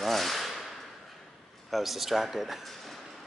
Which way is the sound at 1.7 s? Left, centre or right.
Centre.